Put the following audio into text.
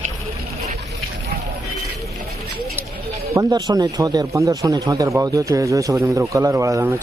1576, 1576 ભાવ થયો છે. જોઈ શકો છો મિત્રો, કલરવાળા ધાણા.